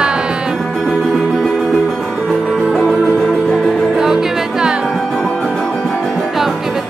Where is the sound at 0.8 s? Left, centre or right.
Centre.